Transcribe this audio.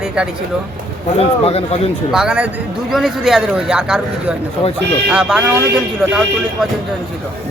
টাড়ি ছিল। কজন বাগানে কজন ছিল? বাগানে দুজনই শুধু এদের হয়েছে, আর কারোর কিছু হয় না। সবাই ছিল? হ্যাঁ, বাগানে অনেকজন ছিল, তাও 40-45 জন ছিল।